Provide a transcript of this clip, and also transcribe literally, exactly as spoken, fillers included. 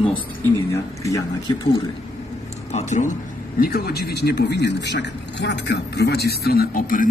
Most imienia Jana Kiepury. Patron nikogo dziwić nie powinien, wszak kładka prowadzi w stronę opery.